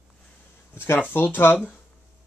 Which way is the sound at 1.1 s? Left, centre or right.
Left.